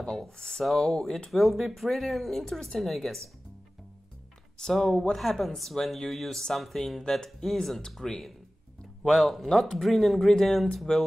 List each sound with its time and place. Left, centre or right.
0.2 s speech: centre
4.6 s speech: centre